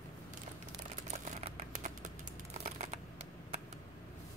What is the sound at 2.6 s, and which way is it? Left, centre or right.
Shuffling cards, right.